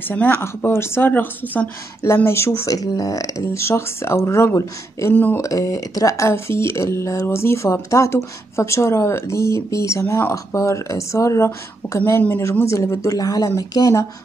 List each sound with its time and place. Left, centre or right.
0.1 s speech: left
2.0 s speech: left
2.7 s speech: left
5.1 s speech: left
5.4 s speech: left